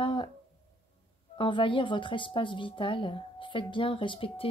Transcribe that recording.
Envahir votre espace vital, faites bien respecter.